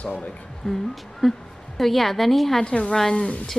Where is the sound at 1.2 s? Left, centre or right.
Centre.